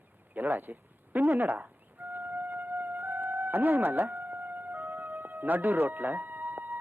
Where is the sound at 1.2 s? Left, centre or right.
Right.